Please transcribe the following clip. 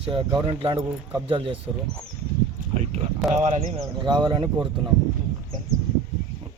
Government land కబ్జాలు చేస్తారు. రావాలని కోరుతున్నాం.